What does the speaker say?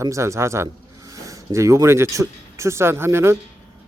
3산, 4산. 이제 요번에 이제 출산하면은.